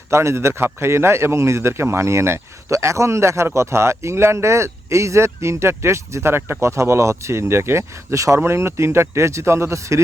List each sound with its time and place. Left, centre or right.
0.1 s a man's voice: right